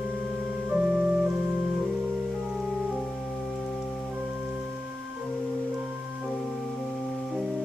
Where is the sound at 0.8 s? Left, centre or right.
Centre.